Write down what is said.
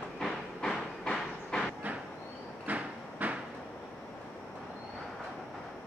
(no speech)